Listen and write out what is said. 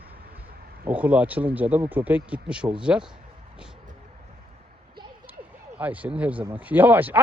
Okulu açılınca da bu köpek gitmiş olacak. Ayşe'nin her zamanki. Yavaş.